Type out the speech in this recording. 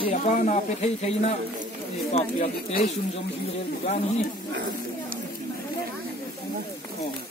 A ban a pe thei thei in a, pak piak te sunzom zui lel dan hi.